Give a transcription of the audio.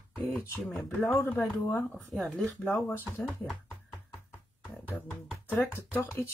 Ietsje meer blauw erbij door. Of ja, lichtblauw was het, hè? Ja. Kijk, dat trekt het toch iets.